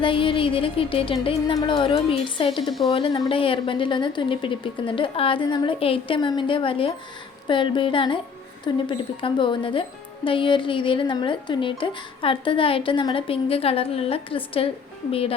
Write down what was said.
ഈ ഒരു രീതിയിൽ കിട്ടിയിട്ടുണ്ട്. ഇനി നമ്മൾ ഓരോ ബീഡ്സായിട്ട് ഇതുപോലെ നമ്മുടെ ഹെയർ ബാൻഡിലൊന്ന് തുന്നി പിടിപ്പിക്കുന്നുണ്ട്. ആദ്യം നമ്മൾ 8 mm വലിയ പേൾ ബീഡാണ് തുന്നി പിടിപ്പിക്കാൻ പോകുന്നത്. ഈ ഒരു രീതിയിൽ നമ്മൾ തുന്നിയിട്ട് അടുത്തതായിട്ട് നമ്മുടെ പിങ്ക് കളറിലുള്ള ക്രിസ്റ്റൽ ബീഡാണ്.